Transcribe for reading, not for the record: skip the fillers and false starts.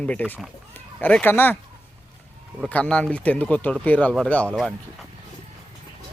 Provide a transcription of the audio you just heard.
పెట్టేసిన. అరే కన్నా, ఇప్పుడు కన్నా అని పిలిస్తే ఎందుకు వస్తాడు? పేరు అలవాటు కావాలి వానికి.